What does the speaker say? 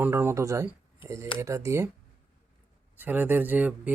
ঘন্টার মতো যায়। এই যে এটা দিয়ে ছেলেদের যে।